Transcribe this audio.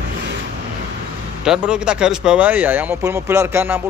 Dan perlu kita garis bawahi ya, yang mobil-mobil harga 60